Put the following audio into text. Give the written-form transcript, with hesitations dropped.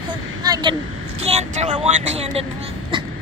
I can't do it one-handed.